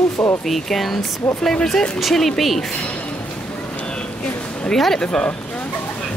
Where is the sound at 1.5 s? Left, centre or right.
Centre.